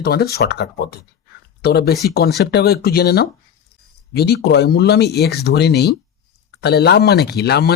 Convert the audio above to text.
তোমাদের শর্টকাট পদ্ধতি। তোমরা বেসিক কনসেপ্টটাকে একটু জেনে নাও। যদি ক্রয় মূল্য আমি এক্স ধরে নেই, তাহলে লাভ মানে কি? লাভ মানে